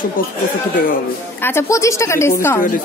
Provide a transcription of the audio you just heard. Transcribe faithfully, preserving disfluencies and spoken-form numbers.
পঁচাত্তর টাকা হবে। আচ্ছা, পঁচিশ টাকা ডিসকাউন্ট।